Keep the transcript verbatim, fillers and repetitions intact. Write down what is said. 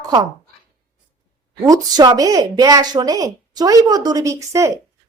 উৎসবে ব্যসনে চৈব দুর্ভিক্ষে।